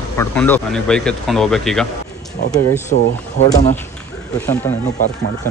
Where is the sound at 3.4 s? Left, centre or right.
Left.